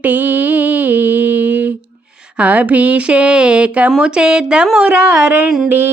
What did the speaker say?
అభిషేకము చేద్దామురారండి.